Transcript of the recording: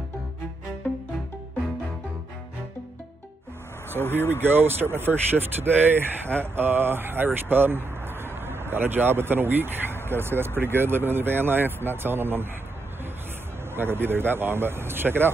So here we go, start my first shift today at Irish pub. Got a job within a week. Gotta say that's pretty good living in the van life. I'm not telling them I'm not gonna be there that long, but let's check it out.